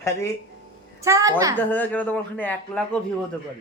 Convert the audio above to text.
আরে 50,000 কেন, তোমার ওখানে 1 লাখও ভিউ হতে পারে।